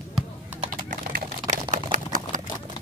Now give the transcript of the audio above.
(no speech)